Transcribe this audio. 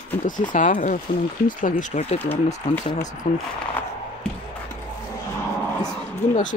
Und das ist auch von einem Künstler gestaltet worden, das Ganze. Also von das wunderschön.